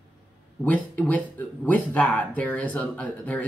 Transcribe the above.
With that, there is